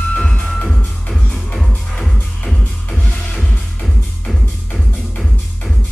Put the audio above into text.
(no speech)